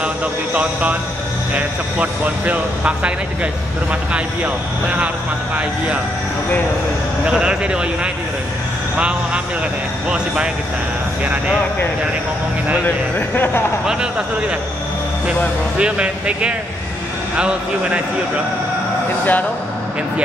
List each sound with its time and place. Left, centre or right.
0.6 s speech: centre
4.1 s speech: centre
7.2 s speech: centre
15.8 s speech: centre